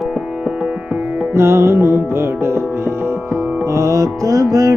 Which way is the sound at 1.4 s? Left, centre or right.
Right.